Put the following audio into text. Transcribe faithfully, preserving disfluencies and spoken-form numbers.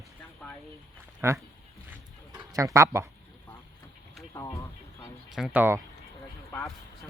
ช่างไฟ ฮะ ช่างปั๊บเหรอ ช่างปั๊บช่างต่อช่างไฟ ช่างต่อ แล้วก็ช่างปั๊บช่าง